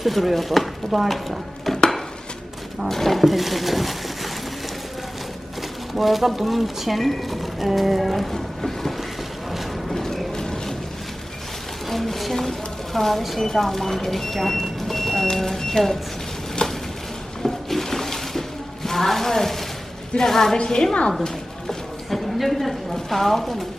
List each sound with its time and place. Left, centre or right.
0.0 s speech: centre
2.9 s roaring cats: centre
5.9 s speech: centre
9.9 s a sound: centre
11.9 s a woman's voice: centre
16.6 s a sound: left
17.4 s music: centre
20.1 s speech: centre
22.4 s a woman's voice: centre